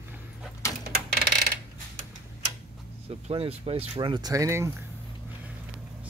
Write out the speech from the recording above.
So plenty of space for entertaining.